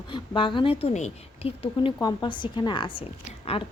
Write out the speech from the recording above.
বাগানে তো নেই। ঠিক তখনই কম্পাস সেখানে আসে আর।